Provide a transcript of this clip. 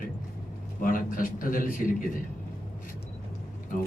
ಭಾಳ ಕಷ್ಟದಲ್ಲಿ ಸಿಲುಕಿದೆ. ನಾವು.